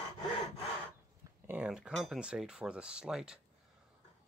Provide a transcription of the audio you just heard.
And compensate for the slight